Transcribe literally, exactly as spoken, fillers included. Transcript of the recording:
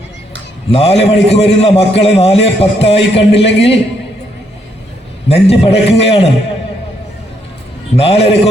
നാല് മണിക്ക് വരുന്ന മക്കളെ നാല് പത്തായി കണ്ടില്ലെങ്കിൽ നെഞ്ച് പടക്കുകയാണ്. നാലരക്ക്.